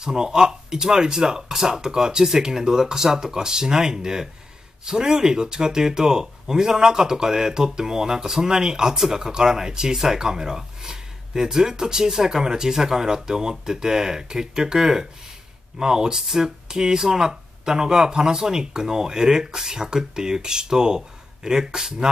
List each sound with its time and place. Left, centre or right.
0.0 s speech: centre